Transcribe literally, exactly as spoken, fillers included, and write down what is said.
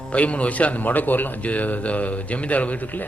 பதிமூணு வருஷம் அந்த முடக்கு வரலும் ஜ- ஜ- ஜமீன்தார் வீட்டுக்குள்ள.